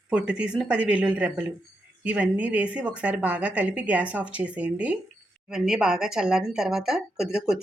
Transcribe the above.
పొట్టు తీసిన 10 వెల్లుల్లి రెబ్బలు, ఇవన్నీ వేసి ఒకసారి బాగా కలిపి గ్యాస్ ఆఫ్ చేసేయండి. ఇవన్నీ బాగా చల్లారిన తర్వాత కొద్దిగా.